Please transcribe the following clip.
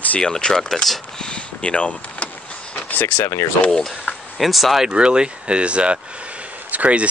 See on a truck that's, you know, 6-7 years old. Inside really is it's crazy.